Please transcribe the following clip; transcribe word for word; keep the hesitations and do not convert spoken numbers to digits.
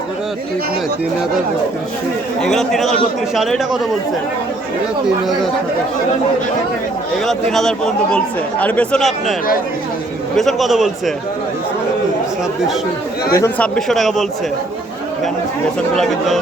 ওটা ঠিক নাই, তিন হাজার বত্রিশশো। এগুলো তিন হাজার বত্রিশ। আর এটা কত বলছে? এটা তিন হাজার সাতাশশো। এগুলো তিন হাজার পর্যন্ত বলছে। আর বেসন আপনার বেসন কত বলছে? ছাব্বিশশো। বেসন ছাব্বিশশো টাকা বলছে। এখানে বেসনগুলো কিন্তু।